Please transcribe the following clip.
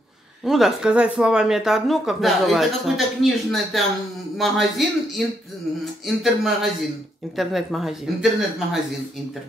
Ну да, сказать словами это одно, как называется. Это какой-то книжный там магазин, интермагазин. Интернет-магазин. Интернет-магазин.